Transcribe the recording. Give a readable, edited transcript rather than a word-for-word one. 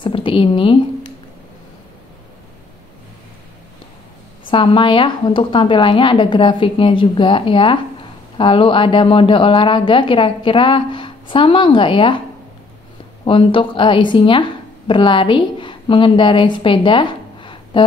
Seperti ini. Sama ya, untuk tampilannya ada grafiknya juga ya. Lalu ada mode olahraga, kira-kira sama nggak ya untuk isinya? Berlari, mengendarai sepeda.